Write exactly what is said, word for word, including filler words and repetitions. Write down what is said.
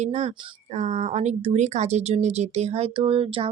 না অনেক দূরে কাজের জন্য যেতে হয়, তো যাওয়া।